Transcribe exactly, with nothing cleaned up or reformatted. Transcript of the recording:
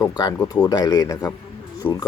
ต้องการก็โทรได้เลยนะครับศูนย์